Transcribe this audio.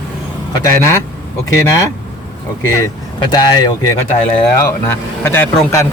เข้าใจนะ โอเคนะ โอเค เข้าใจ โอเค เข้าใจแล้วนะ เข้าใจตรงกัน